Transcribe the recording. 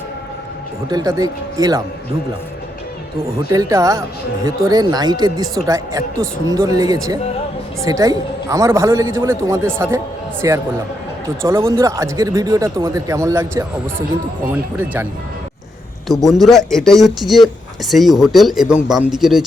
হোটেলটাতে এলাম, ঢুকলাম। তো হোটেলটা ভেতরে নাইটের দৃশ্যটা এত সুন্দর লেগেছে, সেটাই আমার ভালো লেগেছে বলে তোমাদের সাথে শেয়ার করলাম। তো চলো বন্ধুরা, আজকের ভিডিওটা তোমাদের কেমন লাগছে অবশ্যই কিন্তু কমেন্ট করে জানিও। তো বন্ধুরা, এটাই হচ্ছে যে সেই হোটেল এবং বাম দিকে রয়েছে।